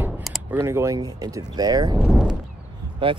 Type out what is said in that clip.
We're gonna be going into there. Back.